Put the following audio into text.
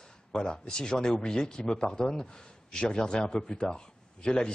Voilà. Et si j'en ai oublié, qui me pardonne, j'y reviendrai un peu plus tard. J'ai la liste.